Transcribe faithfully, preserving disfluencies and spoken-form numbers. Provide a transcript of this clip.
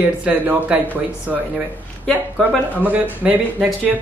അടിച്ചിട്ട് ലോക്കായി പോയി. So anyway, യാ, കുഴപ്പമില്ല. നമുക്ക് may be next year.